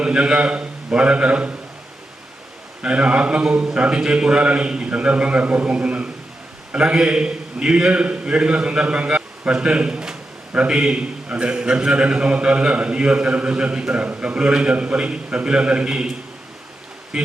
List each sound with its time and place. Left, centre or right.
0.0 s a man's voice: centre
2.8 s a man's voice: centre
17.1 s speech: centre